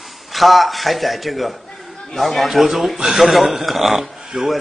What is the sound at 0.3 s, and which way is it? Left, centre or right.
A man's voice, centre.